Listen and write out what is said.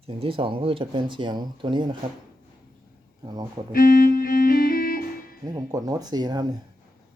เสียงที่สองก็คือจะเป็นเสียงตัวนี้นะครับ ลองกดดู อันนี้ผมกดโน้ต C นะครับเนี่ย